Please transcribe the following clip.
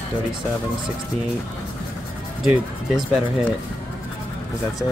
37, 68. Dude, this better hit. Because that's it.